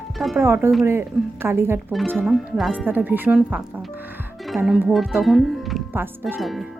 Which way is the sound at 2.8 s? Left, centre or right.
Right.